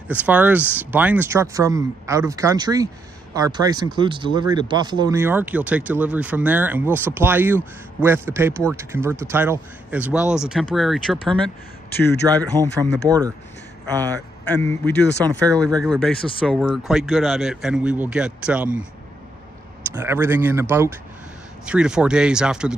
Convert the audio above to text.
As far as buying this truck from out of country, our price includes delivery to Buffalo, New York. You'll take delivery from there and we'll supply you with the paperwork to convert the title, as well as a temporary trip permit to drive it home from the border. And we do this on a fairly regular basis, so we're quite good at it, and we will get everything in about 3 to 4 days after the